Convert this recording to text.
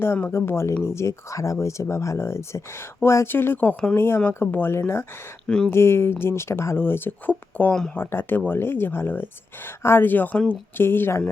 আমাকে বলেনি যে খারাপ হয়েছে বা ভালো হয়েছে। ও অ্যাকচুয়ালি কখনোই আমাকে বলে না যে জিনিসটা ভালো হয়েছে, খুব কম হঠাৎ বলে যে ভালো হয়েছে। আর যখন যেই রান্না।